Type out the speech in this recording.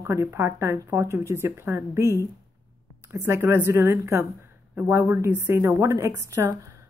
On your part-time fortune, which is your plan B. It's like a residual income. And why wouldn't you say no? What an extra